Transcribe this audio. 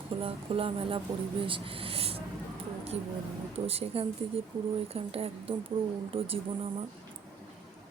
খোলামেলা পরিবেশ, তো কী বলবো। তো সেখান থেকে পুরো এখানটা একদম পুরো উল্টো জীবন আমার।